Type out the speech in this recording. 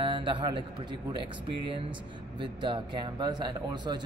And I had like pretty good experience with the campus, and also I